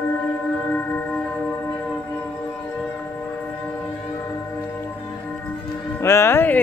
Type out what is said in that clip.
Đấy.